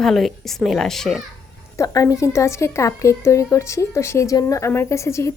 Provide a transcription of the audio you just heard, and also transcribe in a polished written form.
ভালো স্মেল আসে। তো আমি কিন্তু আজকে কাপ কেক তৈরি করছি, তো সেই জন্য আমার কাছে যেহেতু